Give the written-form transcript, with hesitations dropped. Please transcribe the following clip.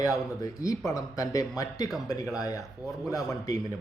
പറയാവുന്നത് ഈ പണം തന്റെ മറ്റ് കമ്പനികളായ ഫോർമുല 1 ടീമിനും.